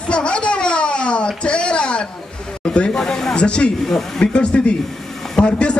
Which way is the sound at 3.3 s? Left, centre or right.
Left.